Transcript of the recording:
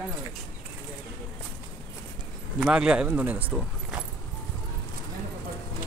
दिमागले आयो नि त दोस्तों।